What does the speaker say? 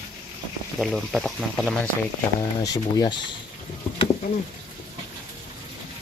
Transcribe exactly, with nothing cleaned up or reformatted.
Dalawang patak ng kalamansi at saka sibuyas. Ano?